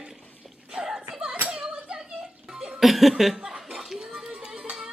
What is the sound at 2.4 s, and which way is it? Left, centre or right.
Cough, centre.